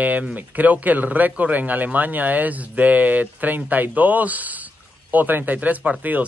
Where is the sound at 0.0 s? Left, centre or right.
Right.